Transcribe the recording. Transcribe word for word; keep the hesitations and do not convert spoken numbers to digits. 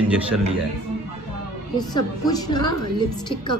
Injection लिया है। ये सब कुछ ना लिपस्टिक का।